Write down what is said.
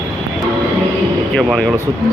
முக்கியமான எவ்வளோ.